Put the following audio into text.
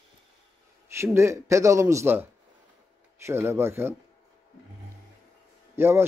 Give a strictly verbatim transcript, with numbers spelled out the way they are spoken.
Şimdi pedalımızla şöyle bakın. Yavaş.